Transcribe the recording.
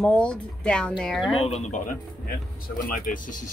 Mold down there. The mold on the bottom, yeah. So one like this, this is